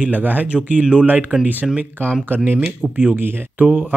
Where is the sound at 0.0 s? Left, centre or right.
Right.